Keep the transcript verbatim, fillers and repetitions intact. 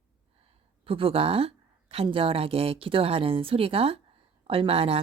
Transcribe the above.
부부가 간절하게 기도하는 소리가 얼마나